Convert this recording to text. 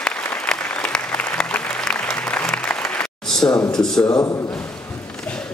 Sam to serve.